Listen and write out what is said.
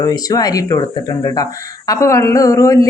ഒഴിച്ചു അരി ഇട്ട് കൊടുത്തിട്ടുണ്ട് കേട്ടോ. അപ്പോൾ വെള്ളം ഏറുമോ?